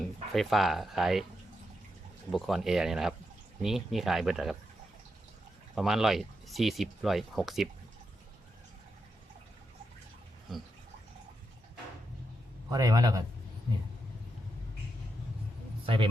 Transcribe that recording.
ไฟฟ้าขาย อุปกรณ์แอร์นี่นะครับ มีขายเบิดอะครับ ประมาณ140 160พอได้มาแล้วก็นี่ ใส่ไป